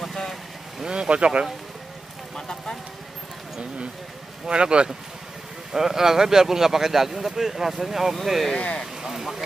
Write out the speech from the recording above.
Kocok ya. Mantap kan? Enak loh. Rasanya biarpun nggak pakai daging tapi rasanya oke. Pakai.